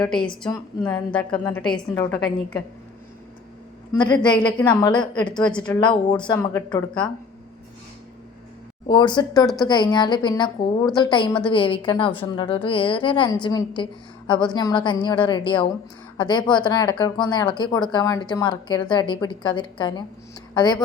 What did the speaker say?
ടേസ്റ്റും എന്താക്കുക, നല്ല ടേസ്റ്റ് ഉണ്ടാവും കേട്ടോ കഞ്ഞിക്ക്. എന്നിട്ട് ഇതിലേക്ക് നമ്മൾ എടുത്തു വെച്ചിട്ടുള്ള ഓട്സ് നമുക്ക് ഇട്ട് കൊടുക്കാം. ഓട്സ് ഇട്ട് കൊടുത്ത് കഴിഞ്ഞാൽ പിന്നെ കൂടുതൽ ടൈം അത് വേവിക്കേണ്ട ആവശ്യമൊന്നുമില്ല. ഒരു ഏറെ ഒരു 5 മിനിറ്റ് അപ്പോൾ നമ്മളെ കഞ്ഞി ഇവിടെ റെഡിയാവും. അതേപോലെ തന്നെ ഇടയ്ക്കിടയ്ക്ക് ഒന്ന് ഇളക്കി കൊടുക്കാൻ വേണ്ടിയിട്ട് മറക്കരുത്, അടി പിടിക്കാതിരിക്കാൻ. അതേപോലെ.